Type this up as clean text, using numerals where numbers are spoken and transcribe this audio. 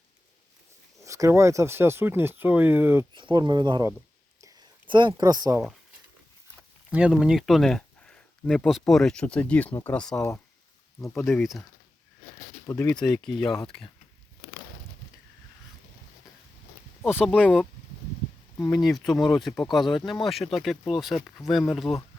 Вскривається вся сутність цієї форми винограду. Це красава. Я думаю, ніхто не поспорить, що це дійсно красава. Ну подивіться. Подивіться, які ягодки. Особливо мені в цьому році показувати нема що, так як було все вимерзло.